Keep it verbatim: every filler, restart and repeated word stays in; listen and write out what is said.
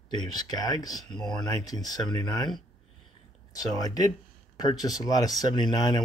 Dave Skaggs, more nineteen seventy-nine. So I did purchase a lot of seventy-nine. I